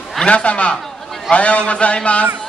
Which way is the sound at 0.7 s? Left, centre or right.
Centre.